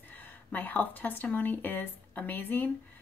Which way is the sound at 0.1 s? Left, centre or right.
Left.